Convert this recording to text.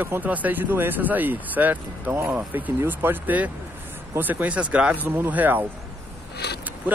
Contra uma série de doenças aí, certo? Então a fake news pode ter consequências graves no mundo real. Por